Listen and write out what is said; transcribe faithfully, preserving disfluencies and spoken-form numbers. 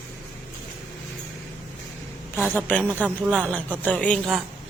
พาสแปงมาทำธุระอะไรก็ตัวเองค่ะ